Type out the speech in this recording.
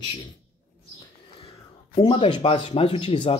Uma das bases mais utilizadas